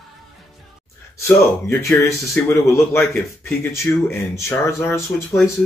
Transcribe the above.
So, you're curious to see what it would look like if Pikachu and Charizard switch places?